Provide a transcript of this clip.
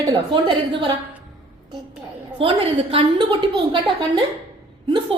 കേട്ടല്ലോ, ഫോൺ തരരുത് പറ. ഫോൺ തരരുത്, കണ്ണ് പൊട്ടിപ്പോവും കേട്ടോ. കണ്ണ് ഇന്ന്.